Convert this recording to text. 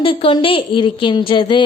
கொண்டே இருக்கின்றது.